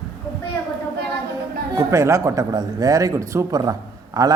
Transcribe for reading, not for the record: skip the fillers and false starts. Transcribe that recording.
குப்பையை கொட்டக்கூடாது. குப்பையெல்லாம் கொட்டக்கூடாது. Very good, சூப்பர்ரா.